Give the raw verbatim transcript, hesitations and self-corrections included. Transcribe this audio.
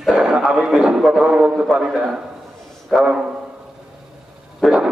আমি বেশি কথাও বলতে পারি না, কারণ বেশি।